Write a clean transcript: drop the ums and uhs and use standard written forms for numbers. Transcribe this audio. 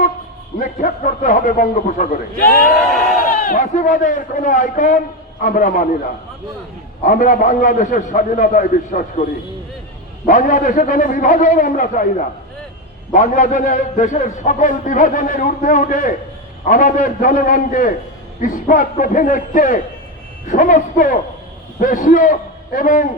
নিক্ষেপ করতে হবে বঙ্গোপসাগরে। ফাঁসিবাদের কোন আইকন আমরা মানি না। আমরা বাংলাদেশের স্বাধীনতায় বিশ্বাস করি। বাংলাদেশে কোনো বিভাজন আমরা চাই না। বাংলাদেশের দেশের সকল বিভাজনের ঊর্ধ্বে উঠে আমাদের জনগণকে ইস্পাত কঠিন ঐক্যে সমস্ত দেশীয় এবং